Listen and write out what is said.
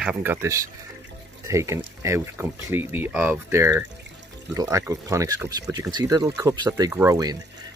I haven't got this taken out completely of their little aquaponics cups, but you can see the little cups that they grow in.